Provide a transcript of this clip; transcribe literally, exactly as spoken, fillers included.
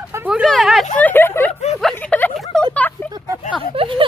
We're gonna actually, we're gonna climb.